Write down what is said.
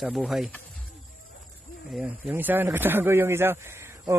Sa buhay. Ayun. Yung isa, nakatago yung isa. Oh.